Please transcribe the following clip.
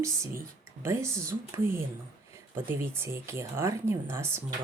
Свій без зупину. Подивіться, які гарні в нас мурашки.